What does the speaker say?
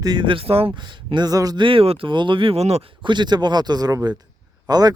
Ти їдеш сам, не завжди от в голові воно хочеться багато зробити. Але